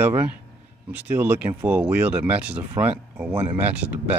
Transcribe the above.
Cover. I'm still looking for a wheel that matches the front or one that matches the back.